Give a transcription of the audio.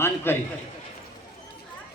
કરી.